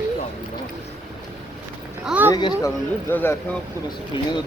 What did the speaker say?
Niye geç kaldın diyor? Biraz erken okulun.